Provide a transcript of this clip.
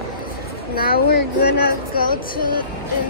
Now we're gonna go to.